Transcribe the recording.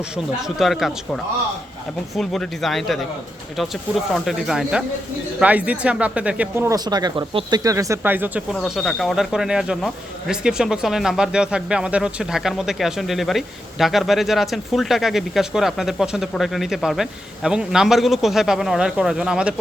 সুন্দর সুতার কাজ করা এবং ফুল বডি ডিজাইনটা দেখুন, এটা হচ্ছে পুরো ফ্রন্টের ডিজাইনটা। প্রাইস দিচ্ছি আমরা আপনাদেরকে 1500 টাকা করে। প্রত্যেকটা ড্রেসের প্রাইস হচ্ছে 1500 টাকা। অর্ডার করে নেওয়ার জন্য ডিসক্রিপশন বক্সে অনলাইন নাম্বার দেওয়া থাকবে। আমাদের হচ্ছে ঢাকার মধ্যে cash on delivery, ঢাকার বাইরে যারা আছেন ফুল টাকা আগে বিকাশ করে আপনাদের পছন্দের প্রোডাক্টটা নিতে পারবেন। এবং নাম্বারগুলো কোথায় পাবেন অর্ডার করার জন্য, আমাদের।